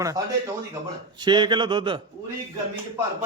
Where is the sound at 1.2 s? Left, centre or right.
Centre.